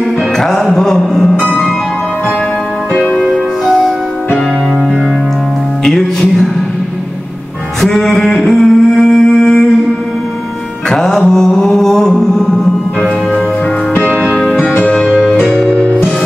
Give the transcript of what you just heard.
かも。雪が降るかも。